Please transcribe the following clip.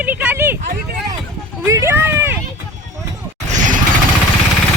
निकाली व्हिडिओ आहे.